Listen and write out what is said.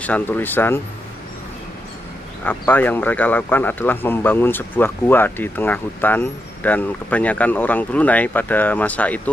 Tulisan-tulisan apa yang mereka lakukan adalah membangun sebuah gua di tengah hutan, dan kebanyakan orang Brunei pada masa itu.